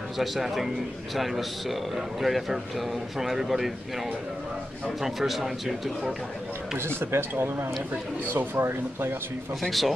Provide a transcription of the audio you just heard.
As I said, I think tonight was a great effort from everybody, from first line to the fourth line. Was this the best all-around effort so far in the playoffs for you folks? I think so.